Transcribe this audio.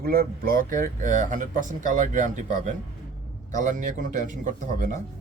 এগুলোর ব্লকের 100% colour guarantee পাবেন, কালার নিয়ে কোনো টেনশন করতে হবে না।